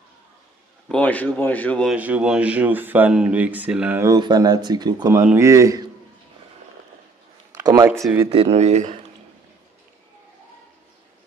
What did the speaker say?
Bonjou, bonjou, bonjou, bonjou, fan Louis Excellent yo, fanatik yo, kòman nou ye? Kòman aktivite nou ye?